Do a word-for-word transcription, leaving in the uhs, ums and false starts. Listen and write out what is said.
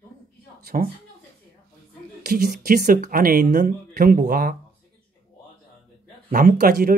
그래서 기슭 안에 있는 병부가 나뭇가지를.